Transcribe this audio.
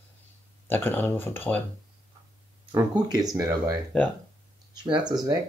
Da können andere nur von träumen. Und gut geht's mir dabei. Ja. Schmerz ist weg.